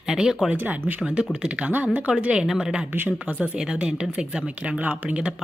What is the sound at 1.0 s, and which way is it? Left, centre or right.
Speech, centre.